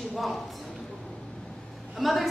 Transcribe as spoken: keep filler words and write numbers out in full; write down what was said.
Won't. A mother's